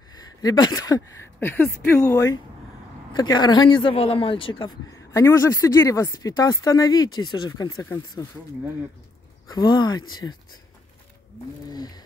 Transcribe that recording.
Ребята с пилой. Как я организовала мальчиков. Они уже все дерево спит. Остановитесь уже в конце концов. Меня нету. Хватит.